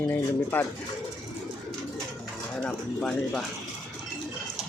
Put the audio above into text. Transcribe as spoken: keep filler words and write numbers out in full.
Na yung lumipad. Ayan na, bumaba na iba.